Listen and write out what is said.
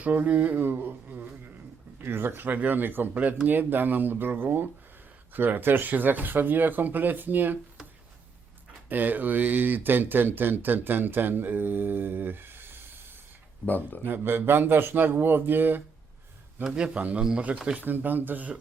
Koszuli, już zakrwawiony kompletnie, dano mu drugą, która też się zakrwawiła kompletnie. Ten Bandaż. No, bandaż na głowie. No wie pan, no może ktoś ten bandaż.